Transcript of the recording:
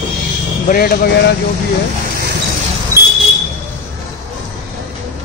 Bread वगैरह जो भी है।